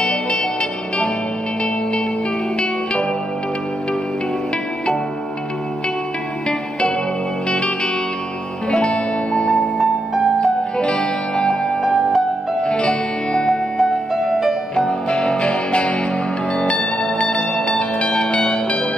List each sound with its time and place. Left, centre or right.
0.0 s music: left
7.4 s music: left
8.6 s music: centre
15.4 s music: left
17.0 s music: left
17.4 s music: centre